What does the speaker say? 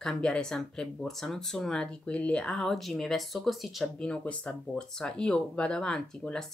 cambiare sempre borsa, non sono una di quelle: ah, oggi mi vesto così, ci abbino questa borsa. Io vado avanti con la